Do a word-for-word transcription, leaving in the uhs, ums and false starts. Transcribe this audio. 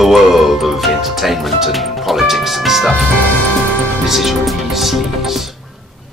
The world of entertainment and politics and stuff. This is your Sleaze.